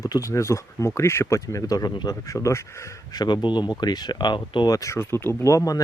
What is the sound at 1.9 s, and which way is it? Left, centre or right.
Speech, left.